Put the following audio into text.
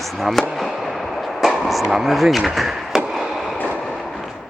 Znamy wynik.